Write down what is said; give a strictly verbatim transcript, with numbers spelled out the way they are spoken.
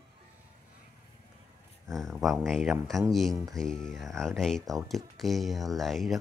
À, vào ngày rằm tháng Giêng thì ở đây tổ chức cái lễ rất.